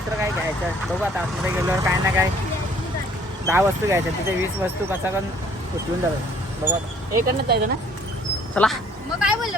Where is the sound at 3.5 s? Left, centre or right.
Centre.